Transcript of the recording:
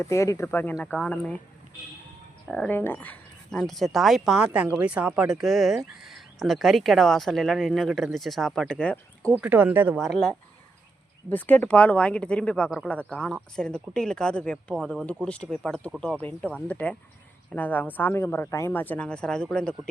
தேடிட்டு இருப்பாங்க என்ன காணுமே அப்படின்னு. நான் சரி தாய் பார்த்தேன், அங்கே போய் சாப்பாடுக்கு அந்த கறிக்கடை வாசல்லாம் நின்றுக்கிட்டு இருந்துச்சு சாப்பாட்டுக்கு. கூப்பிட்டுட்டு வந்து அது வரல. பிஸ்கெட்டு பால் வாங்கிட்டு திரும்பி பார்க்குறக்குள்ள அதை காணோம். சரி இந்த குட்டிகளுக்காவது வைப்போம், அது வந்து குடிச்சிட்டு போய் படுத்துக்கிட்டோம் அப்படின்ட்டு வந்துட்டேன். ஏன்னா அது அவங்க சாமி கும்பிட்ற டைம் ஆச்சு. நாங்கள் சார் அதுக்குள்ளே இந்த குட்டி.